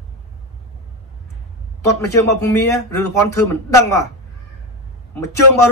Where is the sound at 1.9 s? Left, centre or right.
Centre.